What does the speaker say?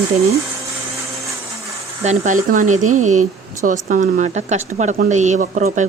ఉంటేనే దాని ఫలితం అనేది చూస్తామన్నమాట. కష్టపడకుండా ఏ ఒక్క రూపాయి.